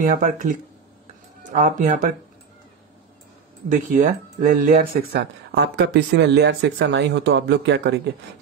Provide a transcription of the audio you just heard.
यहाँ पर क्लिक, आप यहाँ पर देखिए लेयर सेक्शन, आपका पीसी में लेयर सेक्शन नहीं हो तो आप लोग क्या करेंगे,